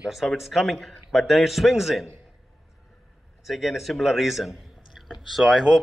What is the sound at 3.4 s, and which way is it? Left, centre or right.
A man's voice, centre.